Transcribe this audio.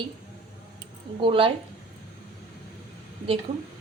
গোলায় দেখুন।